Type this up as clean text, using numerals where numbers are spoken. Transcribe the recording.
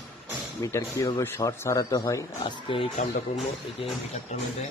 Metre কীভাবে short সারাতে হয় আজকে এই কামটা করবো। এই যে মিটারটার মধ্যে।